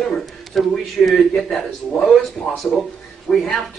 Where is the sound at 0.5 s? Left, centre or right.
Centre.